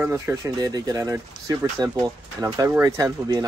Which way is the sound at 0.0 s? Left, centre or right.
Centre.